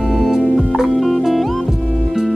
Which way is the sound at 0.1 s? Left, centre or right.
Centre.